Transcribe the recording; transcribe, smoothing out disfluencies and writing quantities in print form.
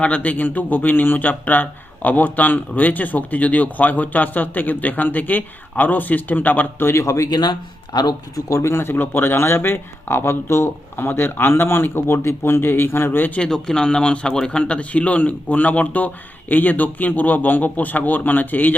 জায়গাটাতে কিন্তু গভীর নিম্নচাপটার অবস্থান রয়েছে। শক্তি যদিও ক্ষয় হচ্ছে আস্তে আস্তে, কিন্তু এখান থেকে আরও সিস্টেমটা আবার তৈরি হবে কিনা, আরও কিছু করবে কিনা সেগুলো পরে জানা যাবে। আপাতত আমাদের আন্দামান নিকোবর দ্বীপপুঞ্জে এইখানে রয়েছে দক্ষিণ আন্দামান সাগর, এখানটাতে ছিল ঘূর্ণাবর্ত। এই যে দক্ষিণ পূর্ব বঙ্গোপসাগর মানে হচ্ছে এই।